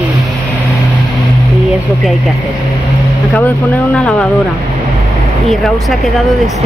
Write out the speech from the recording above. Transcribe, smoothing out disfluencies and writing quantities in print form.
Y es lo que hay que hacer. Acabo de poner una lavadora y Raúl se ha quedado.